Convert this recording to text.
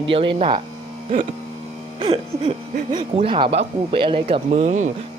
เดียวเลยน่ะ กูถามว่ากูไปอะไรกับมึง